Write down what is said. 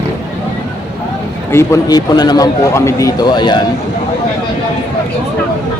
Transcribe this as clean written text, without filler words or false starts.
Ipon-ipon na naman po kami dito, ayan.